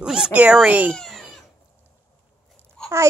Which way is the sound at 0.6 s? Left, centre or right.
Right.